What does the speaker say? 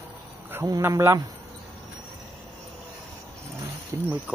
055 90 củ.